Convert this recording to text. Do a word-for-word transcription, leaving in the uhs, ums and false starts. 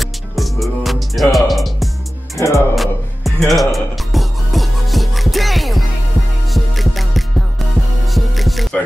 Throw the hood on. Yeah. Yeah. Yeah. Damn. It's like